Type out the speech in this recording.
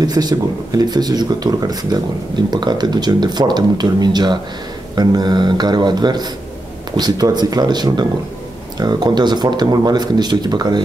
Lipsește golul, lipsește jucătorul care să dea gol. Din păcate ducem de foarte multe ori mingea în careu advers, cu situații clare și nu dăm gol. Contează foarte mult, mai ales când ești o echipă care